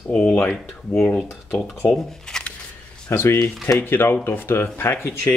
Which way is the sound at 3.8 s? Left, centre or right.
Left.